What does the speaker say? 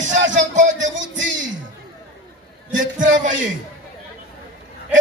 Charge encore de vous dire de travailler.